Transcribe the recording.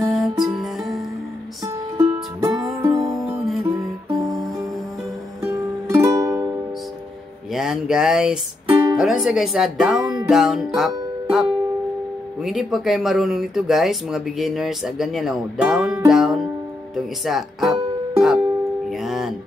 To last, tomorrow never comes. Yan guys. Ano siya guys, down, down, up, up. Kung hindi pa kayo marunong nito guys, mga beginners, ganyan lang, down, down, itong isa, up, up. Yan.